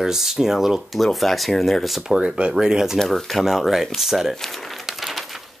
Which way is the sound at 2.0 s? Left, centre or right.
Centre.